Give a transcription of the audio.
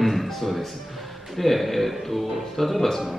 うん、そうです。で、例えばその